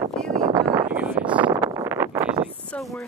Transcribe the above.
View, you guys. You guys, amazing. So worth.